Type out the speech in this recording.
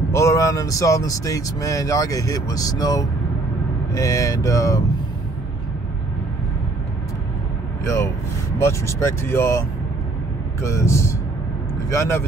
All around in the southern states, man, y'all get hit with snow. And, yo, much respect to y'all, because if y'all never